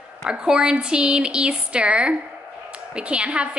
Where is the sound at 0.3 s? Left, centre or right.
Centre.